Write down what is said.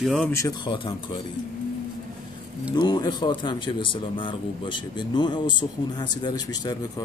یا می‌شه خاتم کاری. نوع خاتم که به اصطلاح مرغوب باشه به نوع استخون هستی درش بیشتر به کار.